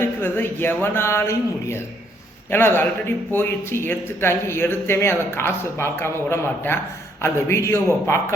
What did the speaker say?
இருக்கிறது எவனாலையும் முடியாது. ஏன்னா அது ஆல்ரெடி போயிடுச்சு, எடுத்துட்டாங்க. எடுத்தவே அதை காசு பார்க்காம விட மாட்டேன். அந்த வீடியோவை பார்க்க.